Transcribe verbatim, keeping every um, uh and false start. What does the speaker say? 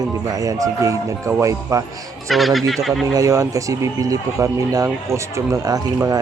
Di ba? Ayan si Jade, nagkaway pa. So nandito kami ngayon kasi bibili po kami ng costume ng aking mga